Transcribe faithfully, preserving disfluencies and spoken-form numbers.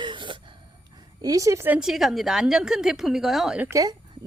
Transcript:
이십 센티미터 갑니다. 완전 큰 대품이고요. 이렇게.